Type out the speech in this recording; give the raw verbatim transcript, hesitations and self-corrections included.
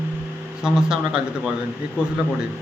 সঙ্গে সঙ্গে আপনারা কাজ করতে পারবেন। এই কোর্সগুলো কঠিন।